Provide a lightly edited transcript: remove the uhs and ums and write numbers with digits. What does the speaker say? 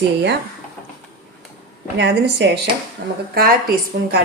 ചെയ്യാം. പിന്നെ അതിന് ശേഷം നമുക്ക് 1/4 ടീസ്പൂൺ.